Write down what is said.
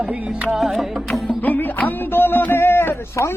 হিংসায়। তুমি আন্দোলনের।